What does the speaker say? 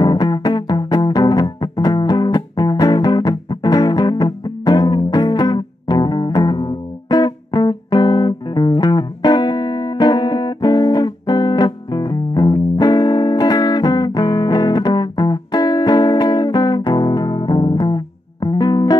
(no speech)